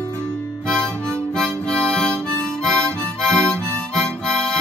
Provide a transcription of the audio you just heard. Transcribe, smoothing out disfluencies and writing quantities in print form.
(no speech)